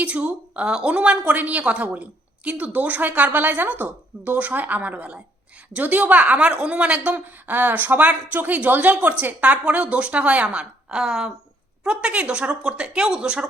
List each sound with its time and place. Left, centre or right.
0.0 s a woman's voice: right